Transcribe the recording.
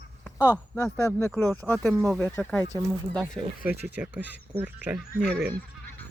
O, następny klucz, o tym mówię. Czekajcie, może da się uchwycić jakoś, kurczę, nie wiem.